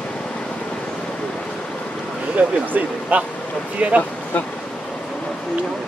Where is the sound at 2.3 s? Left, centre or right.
Right.